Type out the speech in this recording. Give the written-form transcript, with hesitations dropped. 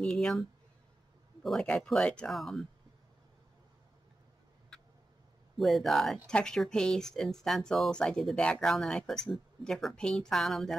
Medium. But like I put with texture paste and stencils, I did the background, then I put some different paints on them. Then